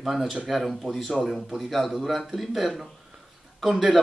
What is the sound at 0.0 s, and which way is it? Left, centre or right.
Speech, centre.